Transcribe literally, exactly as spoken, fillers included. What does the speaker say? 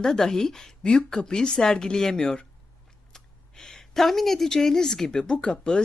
Dahi büyük kapıyı sergileyemiyor. Tahmin edeceğiniz gibi bu kapı.